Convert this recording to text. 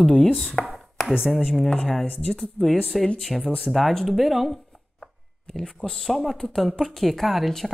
Tudo isso, dezenas de milhões de reais. Dito tudo isso, ele tinha a velocidade do beirão. Ele ficou só matutando. Por quê? Cara, ele tinha